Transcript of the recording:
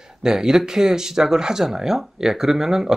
네, 이렇게 시작을 하잖아요. 예, 그러면은.